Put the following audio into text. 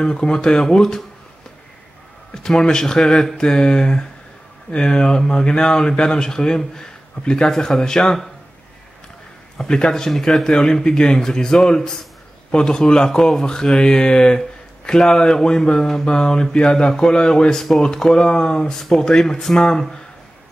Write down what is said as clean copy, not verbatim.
מקומות תיירות. אתמול מארגני האולימפיאדה משחררים אפליקציה חדשה, אפליקציה שנקראת Olympic Games Results. פה תוכלו לעקוב אחרי כלל האירועים באולימפיאדה, כל האירועי ספורט, כל הספורטאים עצמם.